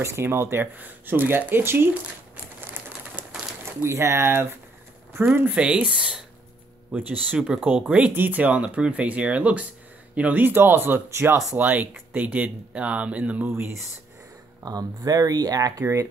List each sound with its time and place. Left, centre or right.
0.0 s speech: right
3.8 s speech: right
7.3 s speech: centre
14.6 s speech: right
15.8 s speech: right